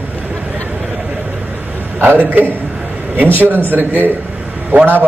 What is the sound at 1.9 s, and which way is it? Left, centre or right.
Speech, right.